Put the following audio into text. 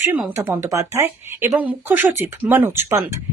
মমতা বন্দ্যোপাধ্যায় এবং মুখ্য সচিব মনোজ পন্ত।